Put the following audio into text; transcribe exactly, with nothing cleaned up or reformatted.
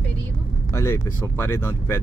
Perigo. Olha aí, pessoal, paredão de pedra.